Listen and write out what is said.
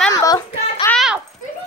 Remember. Ow!